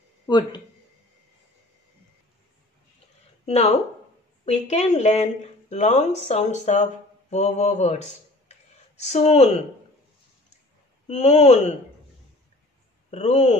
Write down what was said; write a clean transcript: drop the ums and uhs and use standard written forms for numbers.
Wood. Now we can learn long sounds of OO words. Soon, moon, room.